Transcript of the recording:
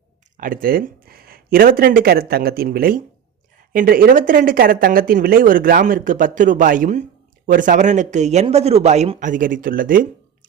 அடுத்து 22 கேரட் தங்கத்தின் விலை. இன்று 22 கேரட் தங்கத்தின் விலை ஒரு கிராமிற்கு 10 ரூபாயும் ஒரு சவரனுக்கு 80 ரூபாயும் அதிகரித்துள்ளது.